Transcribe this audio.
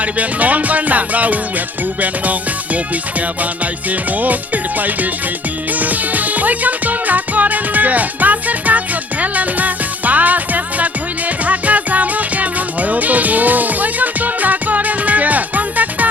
পারবেন নং। করেন না। আমরা উবে খুবেন নং, মফিস কে বানাইছে মোক টের পাইবে সেই দিন। ওই কাম তোমরা করেন না, কে? বাসের কাজ ঢেলেন না, বাস এসটা ঘুইলে ঢাকা যামো কেমন? হয়তো গো। ওই কাম তোমরা করেন না। কে? কন্ট্রাক্টর।